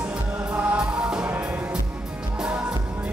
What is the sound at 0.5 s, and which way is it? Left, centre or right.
Music, centre.